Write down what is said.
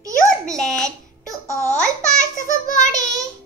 Pure blood to all parts of our body.